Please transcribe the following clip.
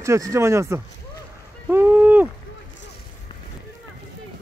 진짜, 진짜 많이 왔어. 우.